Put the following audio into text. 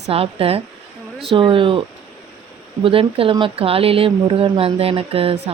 சாப்பிட்டேன். ஸோ புதன்கிழமை காலையிலே முருகன் வந்து எனக்கு.